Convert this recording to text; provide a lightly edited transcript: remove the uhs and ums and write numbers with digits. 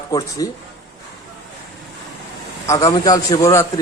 করছি। আগামীকাল শিবরাত্রি।